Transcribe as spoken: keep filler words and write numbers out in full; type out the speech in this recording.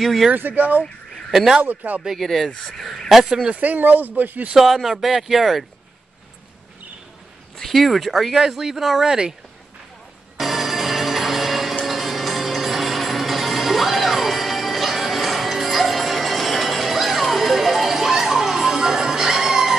Few years ago, and now look how big it is. That's from the same rose bush you saw in our backyard. It's huge. Are you guys leaving already?